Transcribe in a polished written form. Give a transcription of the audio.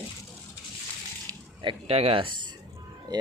একটা গাছ।